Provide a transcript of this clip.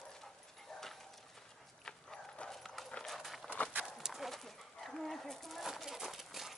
Let's go up here. Come on up here. Come on up here.